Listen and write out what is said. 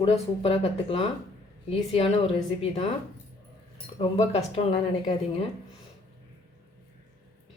கூட சூப்பராக கற்றுக்கலாம். ஈஸியான ஒரு ரெசிபி தான், ரொம்ப கஷ்டம்லாம் நினைக்காதீங்க.